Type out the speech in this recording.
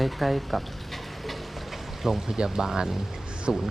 ใกล้ๆกับ โรงพยาบาลศูนย์